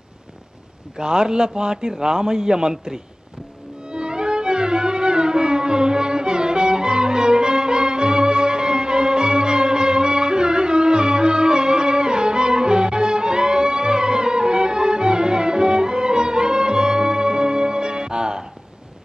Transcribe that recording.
Garlapati Ramayya Mantri.